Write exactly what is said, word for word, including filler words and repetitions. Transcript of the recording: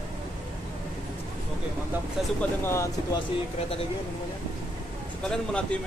Oke, mantap. Saya suka dengan situasi kereta kayak gini, teman-teman ya. Sekalian melatih.